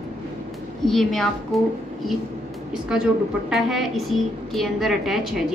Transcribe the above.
ये मैं आपको ये इसका जो दुपट्टा है इसी के अंदर अटैच है जी।